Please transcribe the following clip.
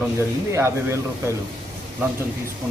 జరిగింది. 50,000 రూపాయలు లంచం తీసుకున్న.